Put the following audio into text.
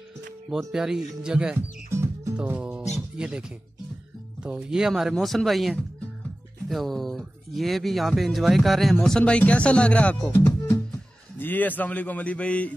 बहुत प्यारी जगह है। तो ये देखें, तो ये हमारे मोहसिन भाई हैं, तो ये भी यहाँ पे एंजॉय कर रहे हैं। मोहसिन भाई, कैसा लग रहा है आपको? जी अस्सलाम वालेकुम अली भाई।